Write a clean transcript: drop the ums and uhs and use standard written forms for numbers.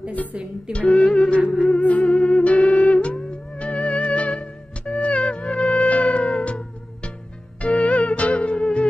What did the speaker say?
Sentimental climax.